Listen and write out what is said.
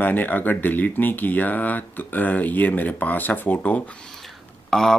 मैंने अगर डिलीट नहीं किया तो ये मेरे पास है फ़ोटो। आप।